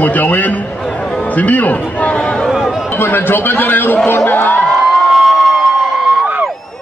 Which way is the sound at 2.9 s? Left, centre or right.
Left.